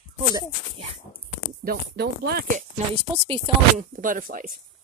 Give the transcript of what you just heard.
Hold it. Yeah. Don't block it. No, you're supposed to be filming the butterflies.